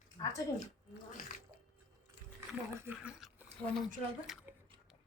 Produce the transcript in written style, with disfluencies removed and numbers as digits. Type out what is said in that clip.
আছে কিন্তু। তোমার মাংস লাগবে?